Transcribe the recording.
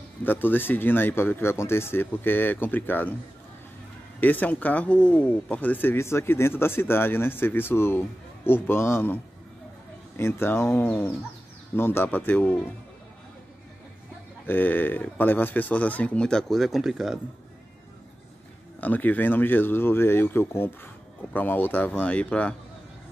Ainda tô decidindo aí pra ver o que vai acontecer, porque é complicado. Esse é um carro para fazer serviços aqui dentro da cidade, né? Serviço urbano. Então não dá para ter o... Para levar as pessoas assim com muita coisa é complicado. Ano que vem, em nome de Jesus, vou ver aí o que eu compro. Comprar uma outra van aí pra